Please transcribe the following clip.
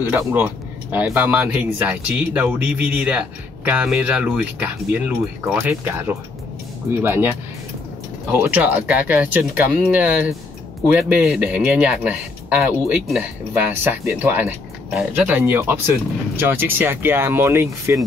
Tự động rồi. Đấy, và màn hình giải trí đầu DVD đây ạ, camera lùi, cảm biến lùi có hết cả rồi quý vị bạn nhé. Hỗ trợ các chân cắm USB để nghe nhạc này, AUX này và sạc điện thoại này. Đấy, rất là nhiều option cho chiếc xe Kia Morning phiên.